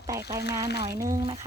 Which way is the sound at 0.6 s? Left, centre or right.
Left.